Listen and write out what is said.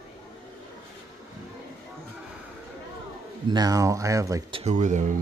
Now, I have like two of those.